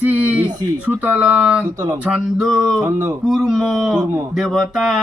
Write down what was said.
ঋষি, সুতলং, সুতলং, ছন্দ, ছন্দ, কূর্ম, কূর্ম, দেবতা।